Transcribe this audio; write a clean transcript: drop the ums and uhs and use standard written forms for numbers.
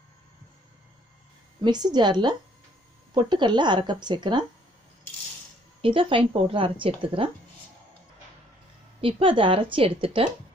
Mixie ஜாரில் பொட்டுக்கடலை அரை கப் சேர்க்குறேன். இதை ஃபைன் பவுடரை அரைச்சி எடுத்துக்கிறேன். இப்போ அதை அரைச்சி எடுத்துட்டேன்.